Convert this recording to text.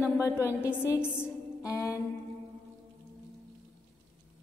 Number 26 and.